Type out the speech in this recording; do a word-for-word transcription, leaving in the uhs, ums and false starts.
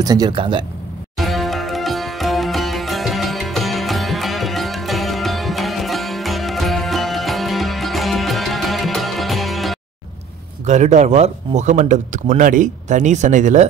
செஞ்சுருக்காங்க. கருடாழ்வார் முகமண்டபத்துக்கு முன்னாடி தனி சன்னதியில்.